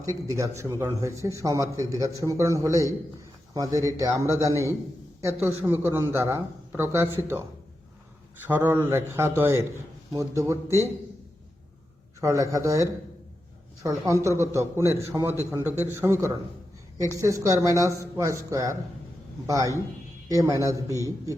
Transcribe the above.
দ্বিঘাত সমীকরণ হয়েছে। সমমাত্রিক দ্বিঘাত সমীকরণ হলেই আমাদের এটা আমরা জানি, এত সমীকরণ দ্বারা প্রকাশিত সরল রেখাদ্বয়ের মধ্যবর্তী সরলরেখাদ্বয়ের অন্তর্গত কোণের সমদ্বিখণ্ডকের সমীকরণ x square minus y square by a minus b।